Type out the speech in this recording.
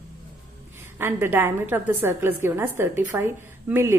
And the diameter of the circle is given as 35 mm.